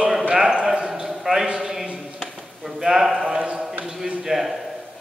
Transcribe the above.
Were baptized into Christ Jesus were baptized into his death.